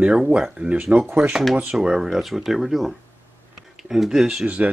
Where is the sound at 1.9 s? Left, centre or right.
Centre.